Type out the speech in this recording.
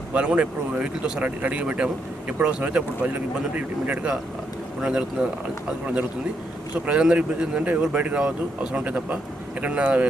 వాళ్ళు కూడా ఎప్పుడు వెహికల్తో రెడీగా పెట్టాము. ఎప్పుడు అవసరం అయితే అప్పుడు ప్రజలకు ఇబ్బంది ఉంటే ఇమీడియట్గా ఉండడం జరుగుతుంది, అది కూడా జరుగుతుంది. సో ప్రజలందరికీ ఇబ్బంది ఏంటంటే ఎవరు బయటకు రావద్దు, అవసరం ఉంటే తప్ప. ఎక్కడన్నా.